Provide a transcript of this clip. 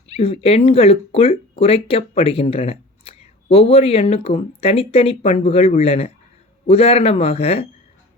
இவ்வெண்களுக்குள் குறைக்கப்படுகின்றன. ஒவ்வொரு எண்ணுக்கும் தனித்தனி பண்புகள் உள்ளன. உதாரணமாக.